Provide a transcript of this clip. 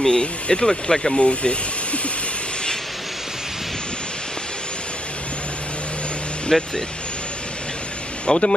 Me. It looks like a movie. That's it. Vamos.